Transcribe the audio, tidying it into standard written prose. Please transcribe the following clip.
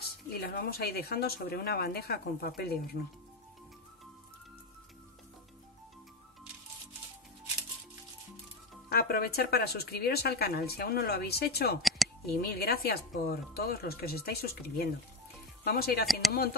Y las vamos a ir dejando sobre una bandeja con papel de horno. Aprovechar para suscribiros al canal si aún no lo habéis hecho y mil gracias por todos los que os estáis suscribiendo. Vamos a ir haciendo un montón.